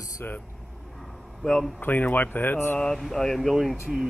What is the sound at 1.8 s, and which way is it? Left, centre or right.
Speech, left.